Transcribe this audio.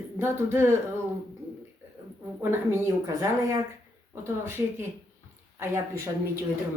Ну, туды вона мені указала, як ото шити, а я пішла до Митьові.